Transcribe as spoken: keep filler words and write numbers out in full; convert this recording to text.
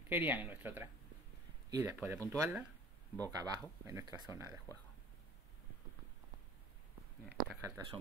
Que irían en nuestro track. Y después de puntuarlas, boca abajo en nuestra zona de juego. Estas cartas son